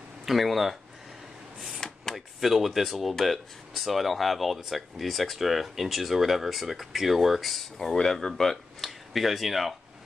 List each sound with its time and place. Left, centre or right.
0.2 s speech: centre
1.8 s a sound: centre
2.1 s speech: centre